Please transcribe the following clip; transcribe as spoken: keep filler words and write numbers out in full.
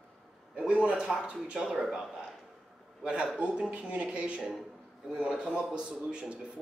And we want to talk to each other about that. We want to have open communication, and we want to come up with solutions before.